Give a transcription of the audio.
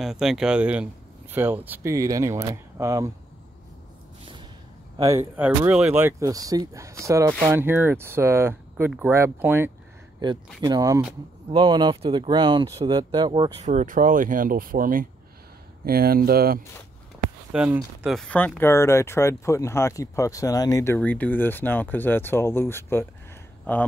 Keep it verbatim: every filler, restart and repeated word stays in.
Thank God they didn't fail at speed anyway. Um, I, I really like the seat setup on here. It's a good grab point. It, you know, I'm low enough to the ground so that that works for a trolley handle for me. And uh, then the front guard, I tried putting hockey pucks in. I need to redo this now 'cause that's all loose, but um,